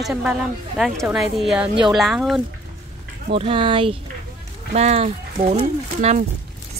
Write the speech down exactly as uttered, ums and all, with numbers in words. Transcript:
hai trăm ba mươi lăm. Đây, chậu này thì nhiều lá hơn. một, hai, ba, bốn, năm.